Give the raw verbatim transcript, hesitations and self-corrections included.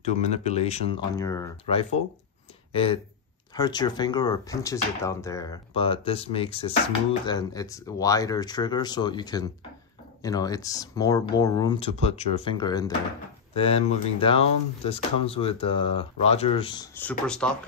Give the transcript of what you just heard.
Do manipulation on your rifle, it hurts your finger or pinches it down there. But this makes it smooth and it's wider trigger, so you can, you know, it's more, more room to put your finger in there. Then moving down, this comes with uh, Rogers Super Stock.